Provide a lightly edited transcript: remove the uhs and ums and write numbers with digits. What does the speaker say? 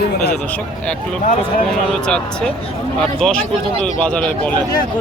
আচ্ছা দর্শক, 1,15,000 চাচ্ছে আর 10 পর্যন্ত বাজারে বলে।